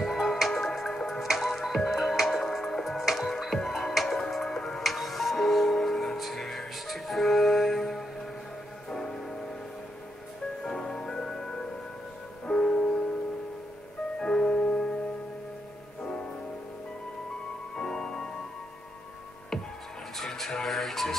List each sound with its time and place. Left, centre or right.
0.0 s music: centre
10.6 s music: centre
14.2 s music: centre
17.7 s music: centre
19.5 s music: centre
20.2 s a sound: centre